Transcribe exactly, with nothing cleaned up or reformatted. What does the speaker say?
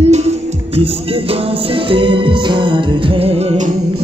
जिसके वास्ते निसार है।